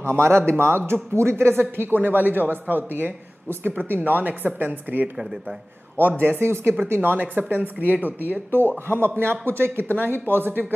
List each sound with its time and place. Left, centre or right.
0.0 s speech: right
1.8 s speech: right
6.2 s speech: right
6.9 s speech: right